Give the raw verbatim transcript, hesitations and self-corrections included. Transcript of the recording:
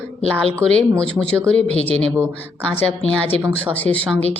লাল করে মুচমুচে করে ভেজে নেব। কাঁচা পেঁয়াজ এবং সসের সঙ্গে।